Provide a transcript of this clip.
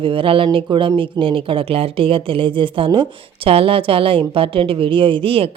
వివరాలన్నీ కూడా మీకు నేను ఇక్కడ క్లారిటీగా తెలియజేస్తాను. చాలా చాలా ఇంపార్టెంట్ వీడియో ఇది.